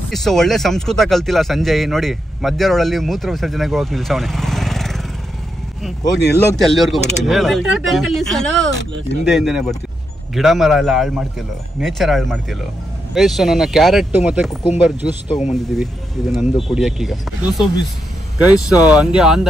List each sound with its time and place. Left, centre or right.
0.1 s speech: centre
6.5 s speech: centre
15.2 s speech: left
15.5 s speech: centre